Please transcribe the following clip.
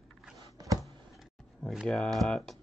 We got